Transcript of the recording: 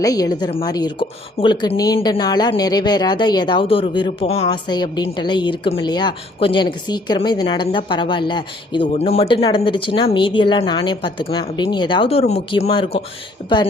எழுதுகிற மாதிரி இருக்கும். உங்களுக்கு நீண்ட நாளாக நிறைவேறாத ஏதாவது ஒரு விருப்பம், ஆசை அப்படின்ட்டுலாம் இருக்கும் இல்லையா? கொஞ்சம் எனக்கு சீக்கிரமாக இது நடந்தால் பரவாயில்ல, இது ஒன்று மட்டும் நடந்துடுச்சுன்னா மீதியெல்லாம் நானே பார்த்துக்குவேன் அப்படின்னு ஏதாவது ஒரு முக்கியமாக இருக்கும். இப்போ.